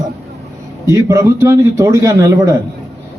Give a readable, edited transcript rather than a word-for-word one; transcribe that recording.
ఈ ప్రభుత్వానికి తోడుగా నిలబడాలి.